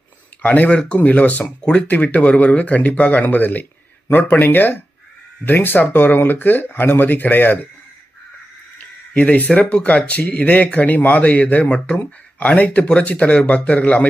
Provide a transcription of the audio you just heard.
அனைவருக்கும் இலவசம். குடித்து விட்டு வருபவர்கள் கண்டிப்பாக அனுமதி இல்லை. நோட் பண்ணிங்க, ட்ரிங்க்ஸ் சாப்பிட்டு வரவங்களுக்கு அனுமதி கிடையாது. இதை சிறப்பு காட்சி இதயக்கனி மாத இதழ் மற்றும் அனைத்து புரட்சித் தலைவர் பக்தர்கள்.